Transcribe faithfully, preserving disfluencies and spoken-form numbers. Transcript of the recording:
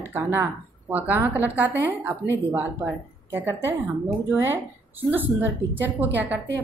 लटकाना। वह कहाँ का लटकाते हैं? अपने दीवार पर। क्या करते हैं हम लोग जो है सुंदर सुंदर पिक्चर को क्या करते हैं?